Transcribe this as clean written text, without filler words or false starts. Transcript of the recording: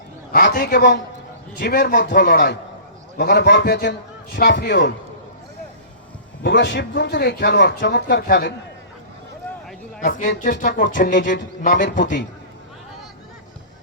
আতিক এবং জিমের মধ্যে লড়াই। ওখানে বল পেয়েছেন শাফিউল। বগুড়া শিবগঞ্জের এই খেলোয়াড় চমৎকার খেলেন, আজকে চেষ্টা করছেন নিজের নামের প্রতি।